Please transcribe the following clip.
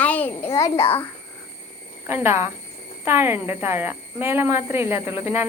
കണ്ടോ? കണ്ടാ? താഴെ ഉണ്ട്, താഴെ. മേലെ മാത്രമേ ഇല്ലാത്തുള്ളൂ. പിന്നെ.